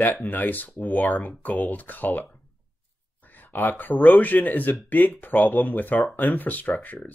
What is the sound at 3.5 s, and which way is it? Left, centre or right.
Speech, left.